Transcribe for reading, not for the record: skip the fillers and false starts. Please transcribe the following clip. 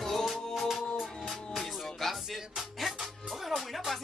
Oh, it's a gossip. Okay, no, we not passing.